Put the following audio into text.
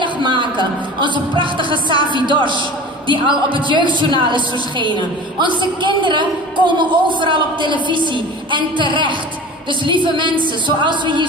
Maken. Onze prachtige Savi Dors, die al op het Jeugdjournaal is verschenen. Onze kinderen komen overal op televisie en terecht. Dus lieve mensen, zoals we hier